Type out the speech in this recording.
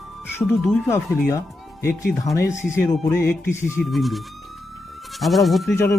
শুধু দুই পা ফেলিয়া একটি ধানের শীষের ওপরে একটি শিশির বিন্দু। আমরা ভর্তিচরের।